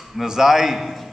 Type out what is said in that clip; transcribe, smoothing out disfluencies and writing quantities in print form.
Nazaj.